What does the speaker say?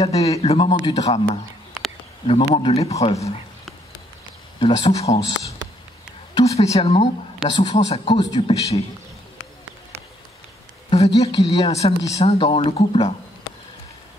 Y a le moment du drame, le moment de l'épreuve, de la souffrance, tout spécialement la souffrance à cause du péché. Ça veut dire qu'il y a un samedi saint dans le couple.